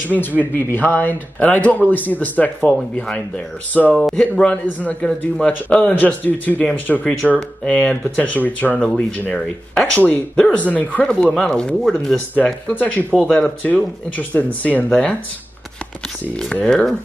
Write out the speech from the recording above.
Which means we'd be behind, and I don't really see this deck falling behind there. So Hit and Run isn't going to do much other than just do 2 damage to a creature and potentially return a Legionary. Actually, there is an incredible amount of ward in this deck. Let's actually pull that up too. Interested in seeing that. Let's see there.